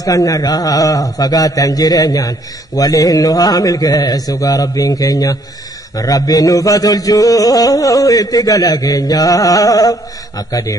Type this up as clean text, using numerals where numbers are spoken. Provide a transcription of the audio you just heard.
Kanarraa fagaatan jireenyaan waliin nu haa milkeessu gaa Rabbiin keenya. Rabbiin nuuf haa tolchuu itti gala keenya akka.